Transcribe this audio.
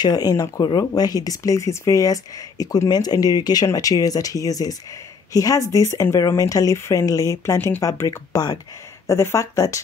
In Nakuru, where he displays his various equipment and irrigation materials that he uses. He has this environmentally friendly planting fabric bag that the fact that